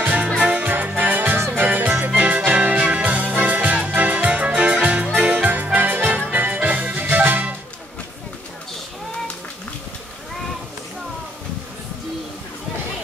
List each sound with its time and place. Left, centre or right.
0.0 s music: right
2.0 s music: right